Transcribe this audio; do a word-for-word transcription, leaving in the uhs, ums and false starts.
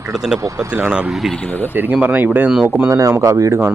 കെട്ടിടത്തിന്റെ പൊക്കത്തിലാണ് ആ വീടിരിക്കുന്നത്. ശരിക്കും പറഞ്ഞാൽ ഇവിടെ നിന്ന് നോക്കുമ്പോൾ തന്നെ നമുക്ക് ആ വീട് കാണുമ്പോൾ.